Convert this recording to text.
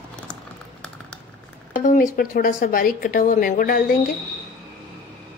अब हम इस पर थोड़ा सा बारीक कटा हुआ मैंगो डाल देंगे।